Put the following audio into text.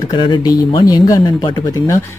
இருக்கிறாரு டி இமான். எங்க அண்ணன் பாட்டு பார்த்தீங்கன்னா